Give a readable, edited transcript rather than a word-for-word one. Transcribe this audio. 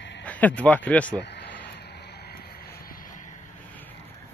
Два кресла.